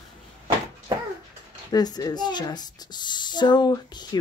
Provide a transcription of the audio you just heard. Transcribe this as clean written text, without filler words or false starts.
This is just so cute.